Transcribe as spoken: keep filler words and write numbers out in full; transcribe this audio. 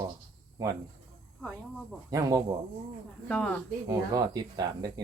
งวดนี้ พ่อยังบ่บอก ยังบ่บอก รอ โอ้รอติดตามได้อพี่